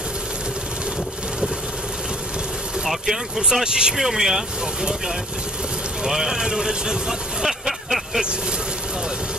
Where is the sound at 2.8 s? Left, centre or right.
Centre.